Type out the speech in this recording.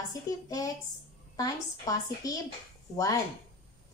Positive x times positive 1.